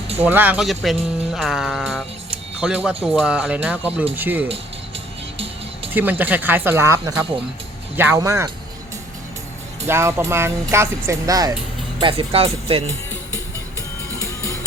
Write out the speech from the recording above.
ตัวล่างก็จะเป็น เขาเรียกว่าตัวอะไรนะก็ลืมชื่อ ที่มันจะคล้ายๆสลาฟนะครับผม ยาวมาก ยาวประมาณ 90 เซนได้ 80-90 เซน